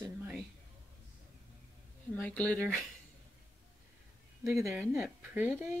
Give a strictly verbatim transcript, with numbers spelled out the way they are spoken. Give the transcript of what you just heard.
In my, in my glitter. Look at there, isn't that pretty?